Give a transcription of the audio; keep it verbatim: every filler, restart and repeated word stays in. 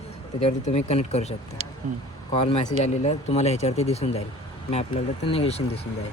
त्याच्यावरती तुम्ही कनेक्ट करू शकता. कॉल मेसेज आलेला तुम्हाला ह्याच्यावरती दिसून जाईल. मॅप लावलं तर नेव्हिगेशन दिसून जाईल.